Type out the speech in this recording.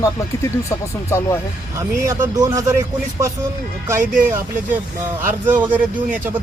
आपलं किती दिवसापासून चालू आहे? आम्ही आता 2019 पासून कायदे आपले जे अर्ज वगैरे देऊन याच्याबद्दल.